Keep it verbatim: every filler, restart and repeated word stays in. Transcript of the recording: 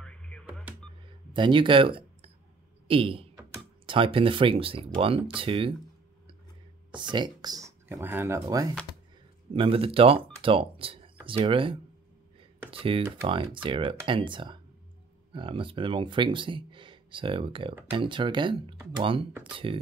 Then you go E, type in the frequency, one, two, six, get my hand out of the way. Remember the dot, dot, zero, two, five, zero, enter. Uh, must be the wrong frequency. So we'll go enter again, one, two,